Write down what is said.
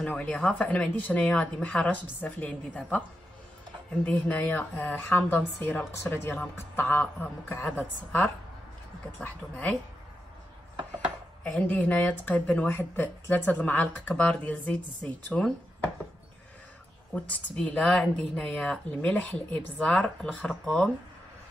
عليها. فأنا ما عنديش هنايا دي ما حراش بزاف اللي عندي دابا. عندي هنايا حامضه مصيره، القشرة ديالها مقطعه مكعبات صغار كما كتلاحظوا معايا. عندي هنايا تقريبا واحد 3 المعالق كبار ديال زيت الزيتون والتتبيله. عندي هنايا الملح، الابزار، الخرقوم.